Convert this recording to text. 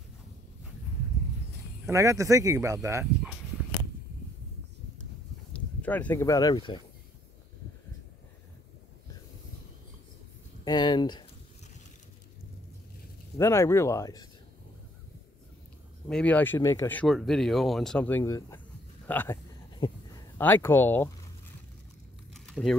And I got to thinking about that. I try to think about everything. And then I realized maybe I should make a short video on something that I call, and here